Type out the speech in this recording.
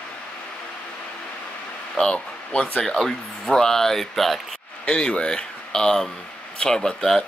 Oh, one second. I'll be right back. Anyway, sorry about that.